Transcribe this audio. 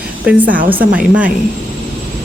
เป็นสาวสมัยใหม่